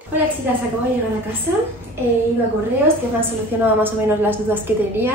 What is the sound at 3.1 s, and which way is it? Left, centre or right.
A woman's voice, centre.